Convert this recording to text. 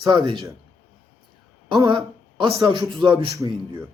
Sadece. Ama asla şu tuzağa düşmeyin diyor.